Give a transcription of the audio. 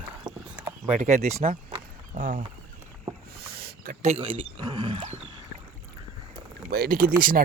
బయటకైతే తీసిన కట్టే ఇది బయటికి తీసిన.